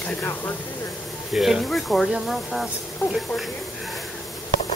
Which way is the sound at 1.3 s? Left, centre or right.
Centre.